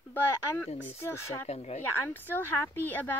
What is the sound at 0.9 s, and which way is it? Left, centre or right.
Speech, left.